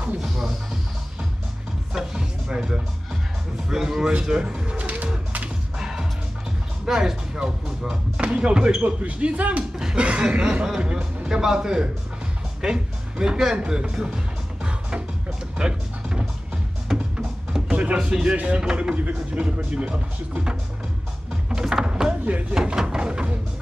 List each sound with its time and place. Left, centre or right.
2.0 s speech: centre
4.7 s pigeon: right
5.8 s music: centre
6.9 s speech: centre
13.6 s music: centre
16.9 s music: centre
17.5 s music: centre
17.9 s speech: centre
18.3 s speech: right
21.5 s music: centre
22.5 s speech: centre